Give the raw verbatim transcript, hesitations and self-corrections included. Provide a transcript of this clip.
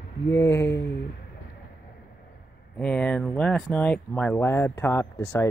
Yay! And last night, my laptop decided